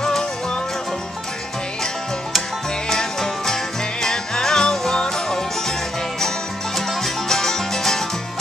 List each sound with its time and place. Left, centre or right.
2.9 s music: centre